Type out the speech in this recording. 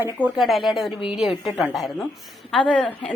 പനിക്കൂർക്കയുടെ ഇലയുടെ ഒരു വീഡിയോ ഇട്ടിട്ടുണ്ടായിരുന്നു. അത്.